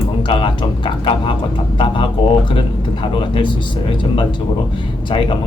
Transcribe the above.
뭔가가 좀 깝깝하고 답답하고 그런 어떤 하루가 될 수 있어요. 전반적으로 자기가.